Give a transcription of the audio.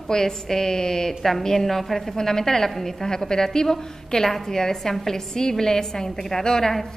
Pues también nos parece fundamental el aprendizaje cooperativo, que las actividades sean flexibles, sean integradoras,